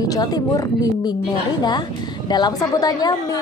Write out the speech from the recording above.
Jawa Timur Miming Merina. Dalam sambutannya,